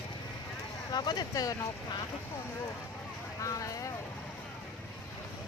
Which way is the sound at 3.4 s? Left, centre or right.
Left.